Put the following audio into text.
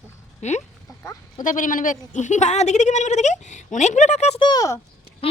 হুম, কোথায় পেলি money bag? দেখি দেখি মানি ব্যাগটা দেখি, অনেকগুলো টাকা আছে তো।